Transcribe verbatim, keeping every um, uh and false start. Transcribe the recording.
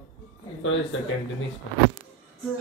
This one is the Cantonese one.